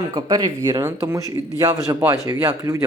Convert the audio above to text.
Перевірена, тому що я вже бачив, як людям.